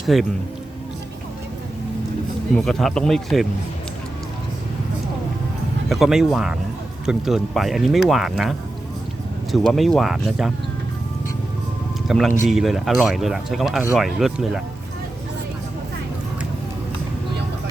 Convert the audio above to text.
เค็ม หมูกระทะต้องไม่เค็ม แล้วก็ไม่หวานจนเกินไป อันนี้ไม่หวานนะ ถือว่าไม่หวานนะจ๊ะ กำลังดีเลยแหละ อร่อยเลยแหละใช้คำว่าอร่อยเลิศเลยแหละ